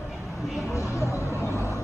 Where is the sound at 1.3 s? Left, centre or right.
Left.